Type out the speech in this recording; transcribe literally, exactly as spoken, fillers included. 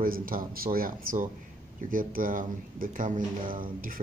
In town. So yeah, so you get um, they come in uh, different.